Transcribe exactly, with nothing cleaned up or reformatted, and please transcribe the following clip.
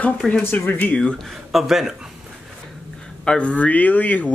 Comprehensive review of Venom. I really